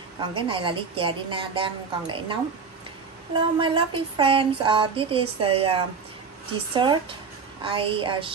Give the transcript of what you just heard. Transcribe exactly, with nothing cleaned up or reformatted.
Còn cái này là ly chè Dina đang còn để nóng. Hello my lovely friends, uh, this is the uh, dessert I uh,